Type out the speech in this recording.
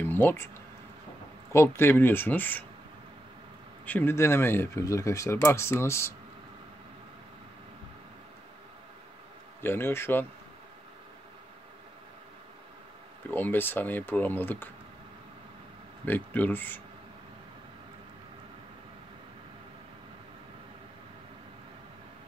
Mod kodlayabiliyorsunuz. Şimdi deneme yapıyoruz arkadaşlar. Bastınız. Yanıyor şu an. Bir 15 saniye programladık. Bekliyoruz.